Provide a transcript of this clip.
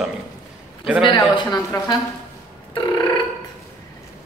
Zbierało się nam trochę.